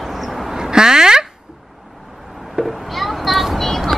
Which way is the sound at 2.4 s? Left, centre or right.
Centre.